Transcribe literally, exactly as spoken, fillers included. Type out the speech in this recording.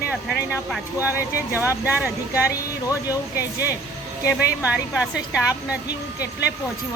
અથડાઈને પાછું આવે છે. જવાબદાર અધિકારી રોજ એવું કહે છે કે ભાઈ, મારી પાસે સ્ટાફ નથી, હું કેટલે પહોંચી.